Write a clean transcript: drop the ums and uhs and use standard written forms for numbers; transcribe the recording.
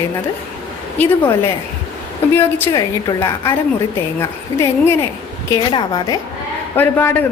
പറയുന്നത് ഇതുപോലെ ഉപയോഗിച്ച് കഴിഞ്ഞിട്ടുള്ള അരമുറി തേങ്ങ ഇതെങ്ങനെ കേടാവാതെ ഒരുപാട്.